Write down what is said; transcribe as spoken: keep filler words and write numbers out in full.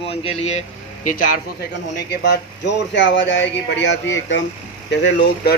के लिए ये चार सौ सेकंड होने के बाद जोर से आवाज़ आएगी, बढ़िया सी एकदम, जैसे लोग डर।